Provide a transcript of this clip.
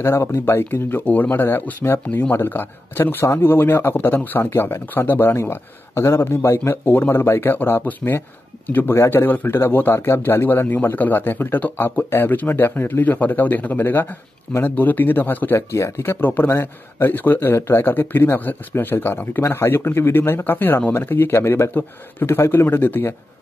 अगर आप अपनी बाइक की जो ओल्ड मॉडल है उसमें आप न्यू मॉडल का, अच्छा नुकसान भी हुआ, वो मैं आपको बताता हूँ नुकसान क्या हुआ है। नुकसान तो बड़ा नहीं हुआ। अगर आप अपनी बाइक में old model bike है और आप उसमें जो बगैर जाली वाला फिल्टर है वो उतार के आप जाली वाला न्यू मॉडल का लगाते हैं फिल्टर, तो आपको एवरेज में डेफिनेटली जो फर्क है वो देखने को मिलेगा। मैंने 2-3 दफ़ा इसको चेक किया है, ठीक है, प्रॉपर मैंने इसको ट्राई करके फिर ही मैं आपको एक्सपीरियंस शेयर कर रहा हूँ, क्योंकि मैंने हाई ऑक्टेन की वीडियो बनाई, मैं काफ़ी हैरान हुआ। मैंने कहा ये क्या, मेरी बाइक तो 55 किलोमीटर देती है।